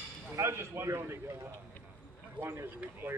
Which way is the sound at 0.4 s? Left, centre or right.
Right.